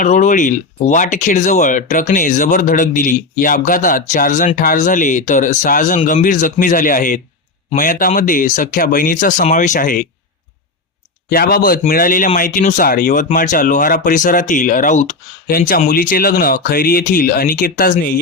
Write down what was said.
रोडवरील वाटखेडजवळ ट्रकने जबर धडक दिली. या अपघातात 4 जण ठार झाले तर 6 जण गंभीर जखमी झाले आहेत. मयतामध्ये सख्ख्या बहिणीचा समावेश आहे. याबाबत मिळालेल्या माहितीनुसार यवतमाळच्या लोहारा परिसरातील राऊत यांच्या मुलीचे लग्न खैरी येथील अनिकेत ताजने.